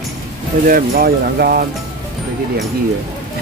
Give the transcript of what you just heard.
姐姐唔該，要兩間，呢啲靚啲嘅。